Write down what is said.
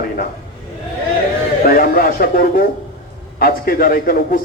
না। তাই আমরা আশা করব আজকে যারা এখানে উপস্থিত।